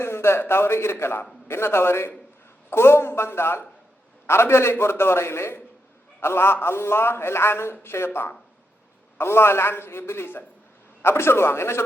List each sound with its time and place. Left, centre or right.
0.0 s a man's voice: left